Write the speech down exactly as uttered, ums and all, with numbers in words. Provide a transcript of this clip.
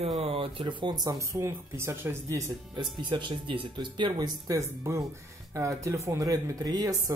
Телефон Samsung пятьдесят шесть десять, эс пятьдесят шесть десять. То есть первый тест был телефон Redmi три эс.